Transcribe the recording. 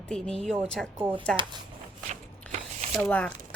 Santiniyojako ca,